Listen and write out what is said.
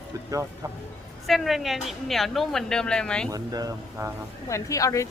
สุดยอดครับ เส้นเป็นไงเหนียวนุ่มเหมือนเดิมเลยไหม เหมือนเดิมครับ เหมือนที่